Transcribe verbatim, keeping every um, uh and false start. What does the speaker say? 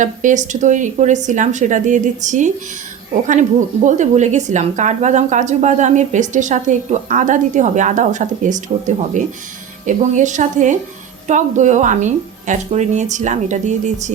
Paste তৈরি করেছিলাম সেটা দিয়ে দিচ্ছি। ওখানে বলতে ভুলে গেছিলাম, কাঠবাদাম কাজু বাদামের পেস্টের সাথে একটু আদা দিতে হবে, আদাও সাথে পেস্ট করতে হবে। এবং এর সাথে টক দইও আমি অ্যাড করে নিয়েছিলাম, এটা দিয়ে দিচ্ছি।